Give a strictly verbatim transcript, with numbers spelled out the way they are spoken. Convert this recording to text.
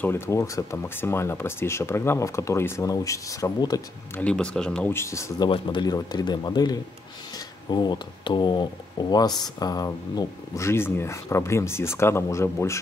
SolidWorks — это максимально простейшая программа, в которой, если вы научитесь работать, либо, скажем, научитесь создавать, моделировать три дэ модели, вот, то у вас, ну, в жизни проблем с ESCAD уже больше.